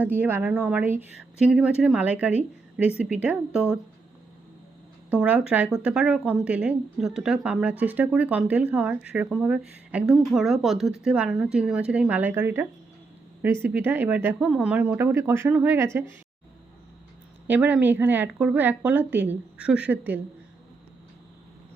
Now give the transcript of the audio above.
দিয়ে বানানো আমার এই চিংড়ি মাছের মালাইকারি রেসিপিটা। তো তোমরাও ট্রাই করতে পারো কম তেলে, যতটা আমরা চেষ্টা করি কম তেল খাওয়ার, সেরকমভাবে একদম ঘরোয়া পদ্ধতিতে বানানো চিংড়ি মাছের এই মালাইকারিটা রেসিপিটা। এবার দেখো আমার মোটামুটি কষানো হয়ে গেছে। এবার আমি এখানে অ্যাড করব এক পলা তেল, সর্ষের তেল।